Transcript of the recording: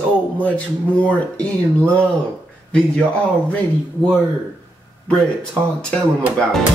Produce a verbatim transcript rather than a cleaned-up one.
So much more in love than you already were. Brett, talk, tell them about it.